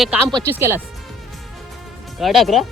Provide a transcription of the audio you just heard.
काम 25 केलास, कडक र.